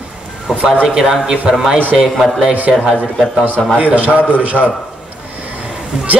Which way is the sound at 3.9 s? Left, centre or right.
Right.